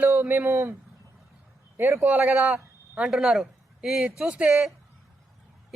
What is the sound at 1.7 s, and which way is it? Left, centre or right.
Speech, right.